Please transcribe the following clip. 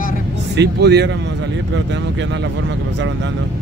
Si pudiéramos salir, pero tenemos que llenar la forma que pasaron dando.